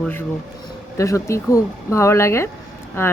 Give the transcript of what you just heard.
বসবো। তো সত্যি খুব ভালো লাগে। আর।